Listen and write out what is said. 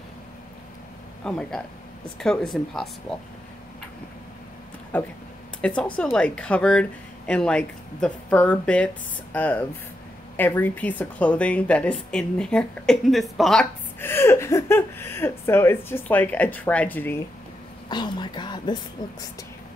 Oh my god, this coat is impossible. Okay. It's also like covered in like the fur bits of every piece of clothing that is in there in this box. So it's just like a tragedy. Oh my god, this looks terrible.